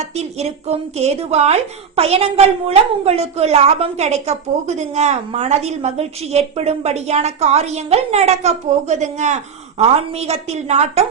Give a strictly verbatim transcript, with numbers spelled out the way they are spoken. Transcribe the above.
இருக்கும் கேதுவால் பயணங்கள் மூலம் உங்களுக்கு லாபம் கிடைக்க போகுதுங்க. மனதில் மகிழ்ச்சி ஏற்படும்படியான காரியங்கள் நடக்க போகுதுங்க. ஆன்மீகத்தில் நாட்டம்.